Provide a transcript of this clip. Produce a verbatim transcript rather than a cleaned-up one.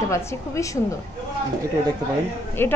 পাচ্ছি, খুবই সুন্দর। এটাও দেখতে পারেন। এটা।